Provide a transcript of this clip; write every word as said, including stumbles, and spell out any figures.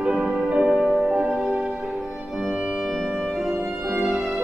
(no speech)